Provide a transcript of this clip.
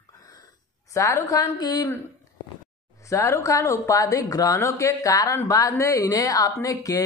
शाहरुख खान उपाधि ग्रहणों के कारण बाद में इन्हें अपने।